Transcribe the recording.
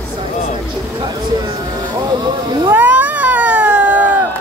Whoa!